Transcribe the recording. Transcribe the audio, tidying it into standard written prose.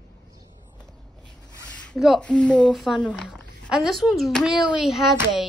We got more fan oil. And this one's really heavy.